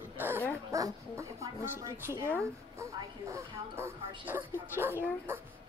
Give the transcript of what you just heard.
Ear? Si Itchy ear? I can count on CarShield. Itchy ear.